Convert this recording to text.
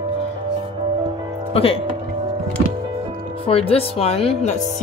Okay, for this one, let's